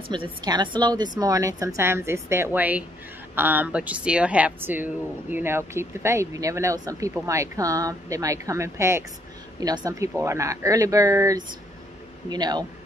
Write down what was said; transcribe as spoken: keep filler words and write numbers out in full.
It's kind of slow this morning. Sometimes it's that way. Um, but you still have to, you know, keep the faith. You never know. Some people might come. They might come in packs. You know, some people are not early birds, you know.